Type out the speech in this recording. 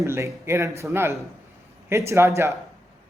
இல்லை. ஏனென்று சொன்னால் ஹெச் ராஜா.